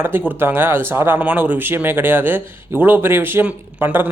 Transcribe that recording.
நடத்தி கொடுத்தாங்க. அது சாதாரணமான ஒரு விஷயமே கிடையாது. இவ்வளோ பெரிய விஷயம் பண்ணுறது.